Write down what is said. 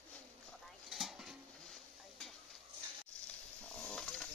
好。